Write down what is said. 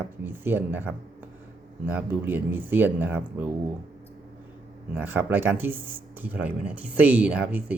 มีเสี้ยนนะครับ นะครับ ดูเหรียญมีเสี้ยนนะครับดู นะครับ รายการที่เท่าไหร่วะเนี่ยที่4นะครับที่